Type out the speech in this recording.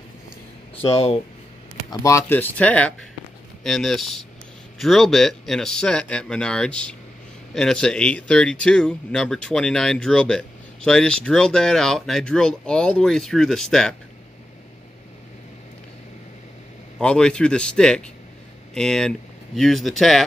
So I bought this tap and this drill bit in a set at Menards, and it's a 832 number 29 drill bit. So I just drilled that out, and I drilled all the way through the step, all the way through the stick, and used the tap.